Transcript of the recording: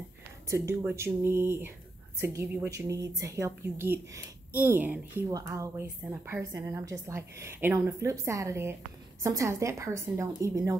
To do what you need, to give you what you need, to help you get in. He will always send a person. And I'm just like, and on the flip side of that, sometimes that person don't even know.